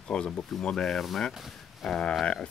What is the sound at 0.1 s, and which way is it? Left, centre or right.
Speech, centre.